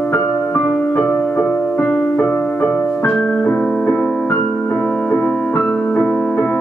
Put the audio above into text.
(no speech)